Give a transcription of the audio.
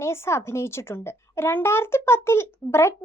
Vanessa അഭിനയിച്ചിട്ടുണ്ട്. 2010-ൽ Brett.